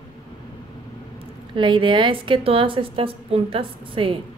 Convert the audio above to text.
La idea es que todas estas puntas se